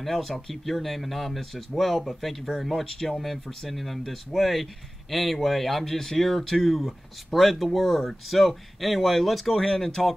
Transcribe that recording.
Else. I'll keep your name anonymous as well, but thank you very much, gentlemen, for sending them this way. Anyway, I'm just here to spread the word. So anyway, let's go ahead and talk.